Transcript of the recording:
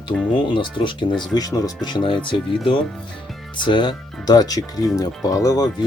Тому у нас трошки незвично розпочинається відео. Це датчик рівня палива від